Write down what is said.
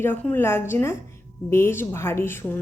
এরকম লাগছে না, বেশ ভারী সুন্দর।